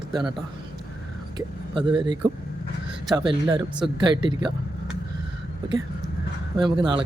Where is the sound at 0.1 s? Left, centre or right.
Centre.